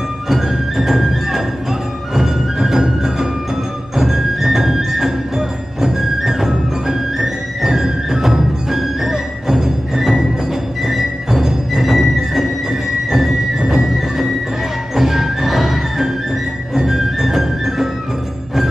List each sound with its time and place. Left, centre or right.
0.3 s music: centre
13.1 s music: centre